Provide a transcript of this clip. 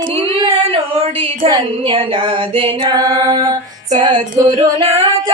ನಿನ್ನ ನೋಡಿ ಧನ್ಯನಾದೆನಾ ಸದ್ಗುರುನಾಥ.